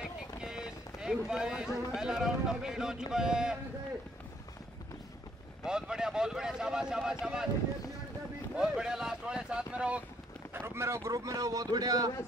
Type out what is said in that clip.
1-21, 1-22, पहला round complete हो चुका है। बहुत बढ़िया, बहुत बढ़िया, शाबाश शाबाश शाबाश, बहुत बढ़िया। लास्ट वाले साथ में रहो, ग्रुप में रहो, ग्रुप में रहो, बहुत बढ़िया।